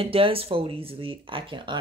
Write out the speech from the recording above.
It does fold easily. I can